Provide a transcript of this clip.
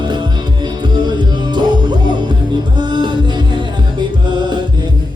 Birthday to you. Happy birthday, happy birthday.